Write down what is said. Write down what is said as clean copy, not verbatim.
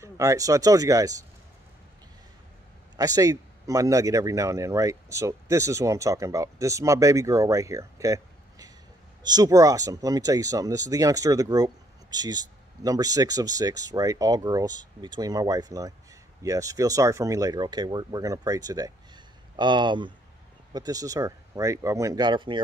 All right, so I told you guys, I say my nugget every now and then, right? So this is who I'm talking about. This is my baby girl right here, okay? Super awesome. Let me tell you something. This is the youngster of the group. She's number 6 of 6, right? All girls between my wife and I. Yes, feel sorry for me later, okay? We're going to pray today. But this is her, right? I went and got her from the